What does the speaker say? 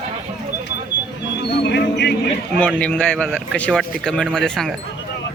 मोडनिंब गाय बाजार कशी वाटते कमेंटमध्ये सांगा.